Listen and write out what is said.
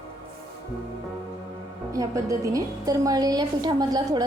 या पद्धतीने. तर मळलेल्या पिठामधला थोडा